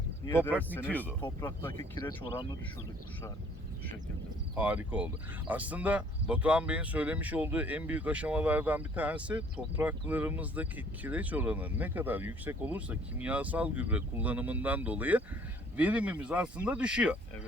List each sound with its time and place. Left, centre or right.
0.3 s speech: centre
4.5 s speech: centre